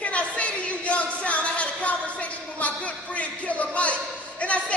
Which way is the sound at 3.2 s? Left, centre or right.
Left.